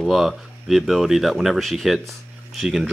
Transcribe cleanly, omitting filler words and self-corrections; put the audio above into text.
the ability that whenever she hits, she can